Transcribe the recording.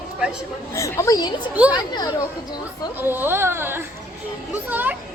Ama yeni çıktı. Sen ne ara okudun? Oo. Bu salak.